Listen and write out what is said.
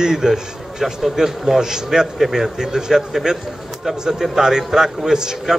Que já estão dentro de nós geneticamente e energeticamente, estamos a tentar entrar com esses campos.